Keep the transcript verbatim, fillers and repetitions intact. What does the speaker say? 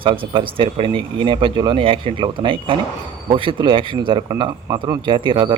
పరిస్థితి ఏర్పడింది. ఈ నేపథ్యంలోనే యాక్సిడెంట్లు అవుతున్నాయి. కానీ భవిష్యత్తులో యాక్సిడెంట్లు జరగకుండా మాత్రం జాతీయ రహదారులు.